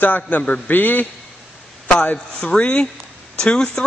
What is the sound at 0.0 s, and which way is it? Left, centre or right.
A man's voice, left.